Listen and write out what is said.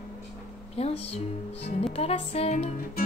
Bien sûr, ce n'est pas la Seine.